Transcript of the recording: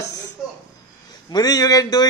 Muni, you can do.